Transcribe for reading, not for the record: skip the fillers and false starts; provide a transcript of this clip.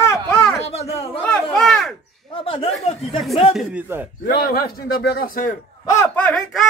Pai! Pai! Não, meu filho, tá com medo? E olha o restinho da bagaceira. Ô, pai, vem cá!